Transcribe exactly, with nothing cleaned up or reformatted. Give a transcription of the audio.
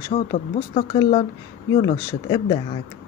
نشاطا مستقلا ينشط إبداعك.